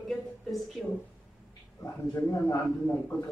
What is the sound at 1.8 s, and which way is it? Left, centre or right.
Speech, left.